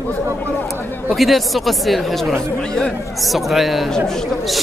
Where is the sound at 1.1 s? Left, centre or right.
Centre.